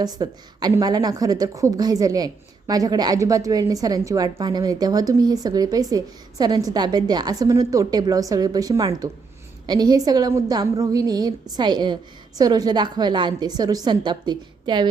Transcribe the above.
असतात आणि मला ना खरं तर खूप घाई झाली आहे, माझ्याकडे अजिबात वेळ नाही सरांची वाट पाहण्यामध्ये, तेव्हा तुम्ही हे सगळे पैसे सरांच्या ताब्यात द्या, असं म्हणून तो टेबलावर सगळे पैसे मांडतो. आणि हे सगळं मुद्दाम रोहिणी सरोजला दाखवायला आणते. सरोज संतापते. त्यावेळी.